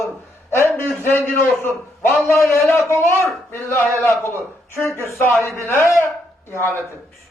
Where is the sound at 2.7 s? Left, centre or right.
Left.